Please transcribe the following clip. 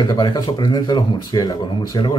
Que te parezca sorprendente, los murciélagos. Los murciélagos.